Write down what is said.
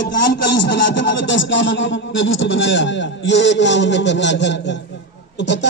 काम का लिस्ट बनाते हैं, मतलब 10 काम हमने लिस्ट बनाया, ये काम हमें करना है घर का, तो पता।